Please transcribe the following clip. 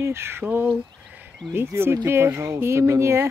Шел и тебе, и мне.